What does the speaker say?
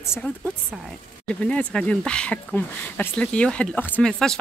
99. البنات غادي نضحككم، أرسلت لي واحد الأخت message.